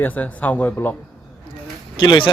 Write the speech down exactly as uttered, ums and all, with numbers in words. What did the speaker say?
আছে, চাওঁগৈ ব্লক। কি লৈছা?